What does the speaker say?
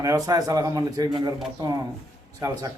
వ్యవసాయ సలహా మండలి చైర్మన్ గారు మొత్తం చాలా చక్కగా.